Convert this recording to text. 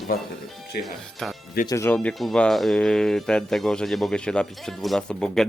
Kurwa, przyjechałem. Tak. Wiecie, że on mnie kurwa tego, że nie mogę się napić przed 12, bo